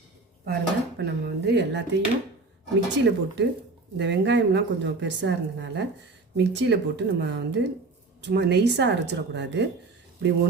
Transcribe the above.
பாருங்கள், இப்போ நம்ம வந்து எல்லாத்தையும் மிக்சியில் போட்டு, இந்த வெங்காயம்லாம் கொஞ்சம் பெருசாக இருந்தனால மிக்சியில் போட்டு நம்ம வந்து சும்மா நெய்ஸாக அரைச்சிடக்கூடாது. இப்படி.